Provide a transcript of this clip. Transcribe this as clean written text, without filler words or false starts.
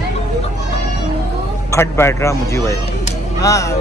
खट बैठ रहा मुझे भाई। हाँ।